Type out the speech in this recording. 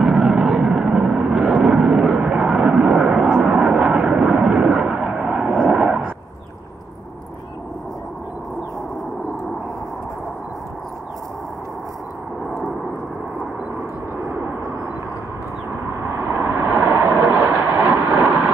(no speech)